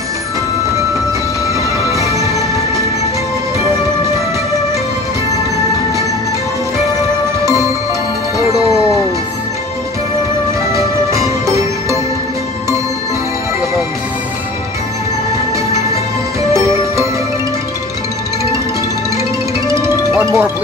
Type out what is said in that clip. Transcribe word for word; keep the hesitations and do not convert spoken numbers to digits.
Turtles. Elephants. One more, please.